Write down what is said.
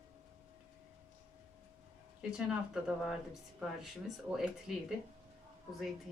Geçen hafta da vardı bir siparişimiz. O etliydi. Bu zeytin.